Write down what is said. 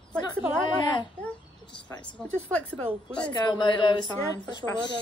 Flexible, aren't we? Yeah. Just flexible. We're just flexible. Just go with it all the time. Yeah, flexible.